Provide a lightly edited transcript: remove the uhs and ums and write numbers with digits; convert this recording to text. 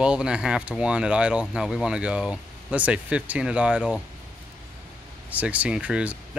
12.5 to 1 at idle. No, we want to go, let's say 15 at idle, 16 cruise.